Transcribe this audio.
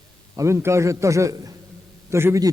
А він каже, та же.